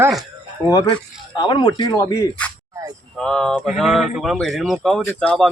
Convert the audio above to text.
ઓવે પેલી આવે ને મોટી લોબી. હા, પછી છોકરા બહેરીને હું કહું તે ચા બા.